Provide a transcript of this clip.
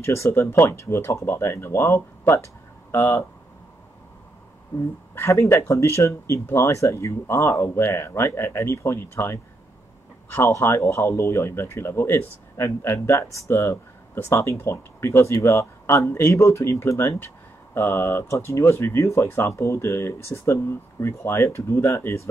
A certain point. We'll talk about that in a while. But having that condition implies that you are aware, right, at any point in time, how high or how low your inventory level is. And that's the starting point, because if you are unable to implement continuous review, for example, the system required to do that is